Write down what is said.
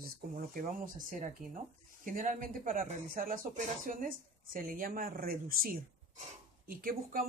Como lo que vamos a hacer aquí, ¿no? Generalmente para realizar las operaciones se le llama reducir. ¿Y qué buscamos?